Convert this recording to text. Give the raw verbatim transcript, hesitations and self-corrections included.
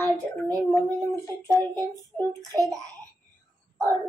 आज मेरी मम्मी ने मुझसे ड्रैगन फ्रूट खरीदा है और।